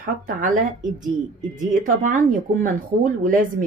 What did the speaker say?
حط على الدقيق. الدقيق طبعا يكون منخول ولازم.